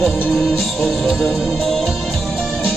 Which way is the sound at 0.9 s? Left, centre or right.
Centre.